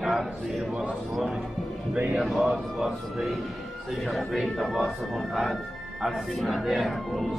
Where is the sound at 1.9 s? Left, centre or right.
Right.